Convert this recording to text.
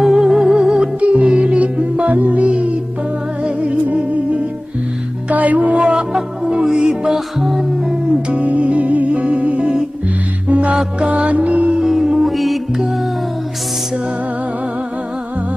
Dili malipay kay wa ako'y bahandi nga kanimo igasa.